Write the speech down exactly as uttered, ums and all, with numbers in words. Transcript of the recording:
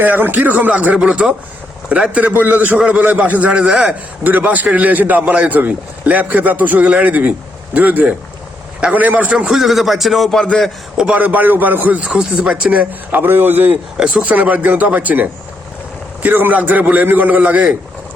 এখন কিরকম রাগ ধরে বলো তো? রাত্রে বললো যে সকালবেলায় বাসে ঝাড়ে যায়, দুটো বাঁশ কেটে নিয়ে এসে ডাব বানাই দিবি, ল্যাব খেতা তোষক গেলে এনে দিবি ধুয়ে ধুয়ে। এখন এই মানুষটা আমি খুঁজে খুঁজে পাচ্ছি না, ওপার দিয়ে ওপারে বাড়ির ওপারে খুঁজ- খুঁজতেছে পাচ্ছি না, আবার ওই যে সুখসানের বাড়িতে গেলে তো পাচ্ছি না। কিরকম রাগ ধরে বলে, এমনি গন্ডগোল লাগে।